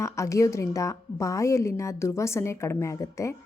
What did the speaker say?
ಅಗಿಯೋದ್ರಿಂದ ಬಾಯಲ್ಲಿನ ದುರ್ವಾಸನೆ ಕಡಿಮೆ ಆಗುತ್ತೆ.